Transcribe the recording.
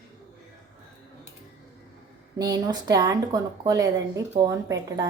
నేను stand కొనుక్కోలేదండి phone పెట్టడానికి.